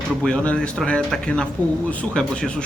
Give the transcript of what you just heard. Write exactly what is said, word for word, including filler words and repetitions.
Próbuję. One jest trochę takie na wpół suche, bo się.